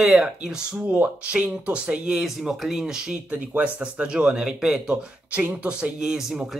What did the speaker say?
Per il suo 106esimo clean sheet di questa stagione, ripeto, 106esimo.